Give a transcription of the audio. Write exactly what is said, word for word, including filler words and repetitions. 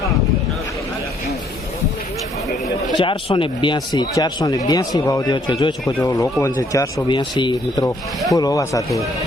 ચારસો ને બ્યાસી, ચારસો ને બ્યાસી ભાવ થયો છે. જોઈ શકો છો, લોકવન છે, ચારસો બ્યાસી મિત્રો, ફૂલ હવા સાથે.